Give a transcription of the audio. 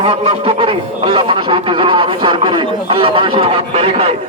হক নষ্ট করি, আল্লাহ মানুষের প্রতি জুলুম অবিচার করি, আল্লাহ মানুষের হক মেরে খাই।